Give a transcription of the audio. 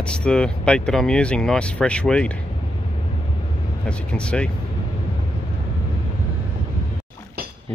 That's the bait that I'm using, nice fresh weed, as you can see.